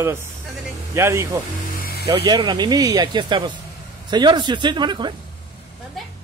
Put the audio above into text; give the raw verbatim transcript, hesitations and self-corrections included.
Ya dijo. Ya oyeron a Mimi y aquí estamos. Señores, si ustedes no van a comer. ¿Mande?